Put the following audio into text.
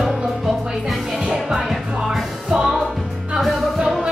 Don't look both ways and get hit by a car. Fall out of a roller.